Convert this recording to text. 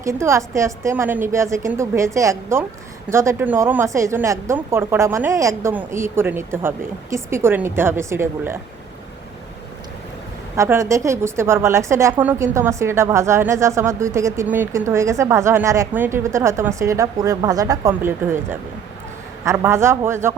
কিন্তু আস্তে আস্তে মানে নিবে আছে কিন্তু ভেজে একদম যত একটু নরম আছে এই জন্য একদম কড়কড়া মানে একদম করে নিতে হবে, ক্রিস্পি করে নিতে হবে চিড়েগুলো। আপনারা দেখেই বুঝতে পারবা লাগছে। এখনও কিন্তু আমার চিড়েটা ভাজা হয় না, জাস্ট আমার 2 থেকে 3 মিনিট কিন্তু হয়ে গেছে, ভাজা হয় না। আর 1 মিনিটের ভিতর হয়তো আমার চিড়েটা পুরো ভাজাটা কমপ্লিট হয়ে যাবে। আর ভাজা হয়ে যখন